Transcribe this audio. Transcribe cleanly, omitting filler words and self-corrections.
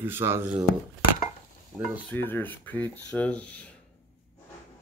Sausage, Little Caesars pizzas.